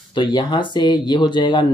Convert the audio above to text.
तो यहाँ से ये हो जाएगा।